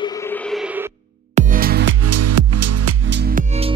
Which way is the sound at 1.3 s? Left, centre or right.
Right.